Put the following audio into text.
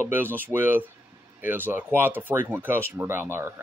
Business with is quite the frequent customer down there.